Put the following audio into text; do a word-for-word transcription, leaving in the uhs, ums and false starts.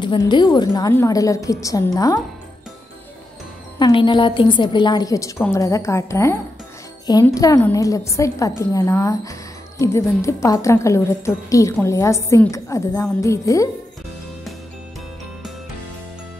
இது வந்து ஒரு நான் மாடுலர் கிச்சன் தான். நாங்கள் என்னெல்லாம் திங்ஸ் எப்படிலாம் அடுக்கி வச்சுருக்கோங்கிறத காட்டுறேன். என்ட்ரானோடனே லெஃப்ட் சைட் பார்த்தீங்கன்னா இது வந்து பாத்திரம் கழுவுற தொட்டி இருக்கும் இல்லையா, சிங்க், அதுதான் வந்து இது.